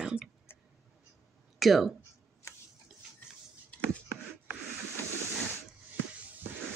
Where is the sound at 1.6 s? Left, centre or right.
Centre.